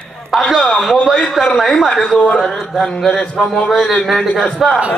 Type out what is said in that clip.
अगं, मोबाईल तर नाही माझ्याजवळ. अरे धनगरेस मोबाईल आहे, मेंढक्यास.